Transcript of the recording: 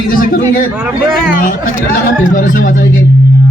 जसं करून घे. आता तिकडे पेपर असं वाचाय घे.